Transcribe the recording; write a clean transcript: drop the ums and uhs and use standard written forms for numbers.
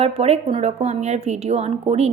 পরে কোনো রকম আমি আর ভিডিও অন করিনি।